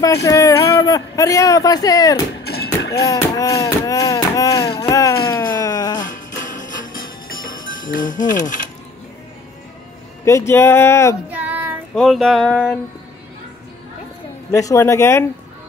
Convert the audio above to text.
Faster! Hurry up! Faster! Ah, ah, ah, ah, ah. Good job! Hold on. This one again.